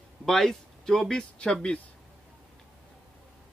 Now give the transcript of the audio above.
22, 24, 26।